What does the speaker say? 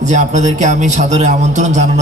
যে আপনাদেরকে আমি সাদরে আমন্ত্রণ জানানো।